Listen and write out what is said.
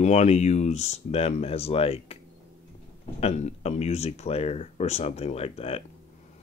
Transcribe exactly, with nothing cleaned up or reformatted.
Want to use them as like an, a music player or something like that.